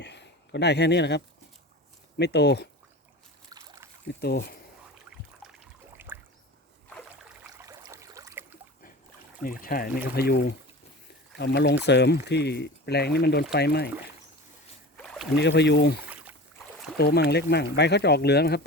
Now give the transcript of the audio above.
ก็ได้แค่นี้แหละครับ ไม่โต ไม่โต นี่ใช่ นี่ก็พยูง เอามาลงเสริมที่แปลงนี้มันโดนไฟไหม้ อันนี้ก็พยูง โตมั่งเล็กมั่ง ใบเขาจะออกเหลืองครับ